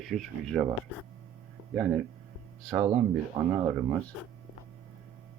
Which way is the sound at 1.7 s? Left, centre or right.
Centre.